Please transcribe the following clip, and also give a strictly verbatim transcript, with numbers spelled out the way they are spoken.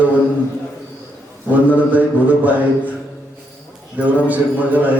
One- वंदनाताई Gholap आहेत, देवराम शेठ मगर आहेत.